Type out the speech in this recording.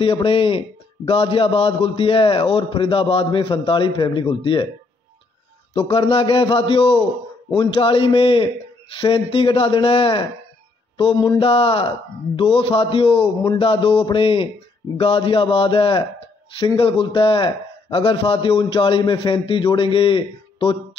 अपने गाजियाबाद खुलती है और फरीदाबाद में 47 फैमिली खुलती है। तो करना क्या है साथियों, 39 में 37 घटा देना है। तो मुंडा 2 साथियों, मुंडा 2 अपने गाजियाबाद है, सिंगल खुलता है। अगर साथियों 39 में 37 जोड़ेंगे तो।